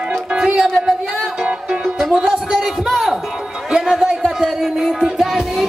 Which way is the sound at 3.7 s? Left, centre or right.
Centre.